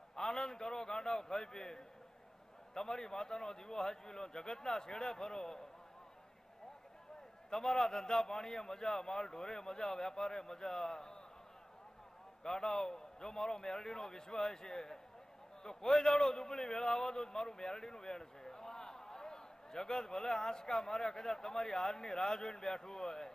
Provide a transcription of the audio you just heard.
આનંદ કરો ગાંડાઓ, ખાઈ પી તમારી માતાનો દીવો હાચવી લો, જગતના છેડે ફરો, તમારા ધંધા પાણીએ મજા, માલ ઢોરે મજા, વેપારે મજા. ગાડાઓ, જો મારો મેલડીનો વિશ્વાસ છે તો કોઈ દાડો દુબળી વેળા આવવા દો, મારું મેલડીનું વેણ છે. જગત ભલે આંચકા મારે, કદાચ તમારી હારની રાહ જોઈને બેઠું હોય.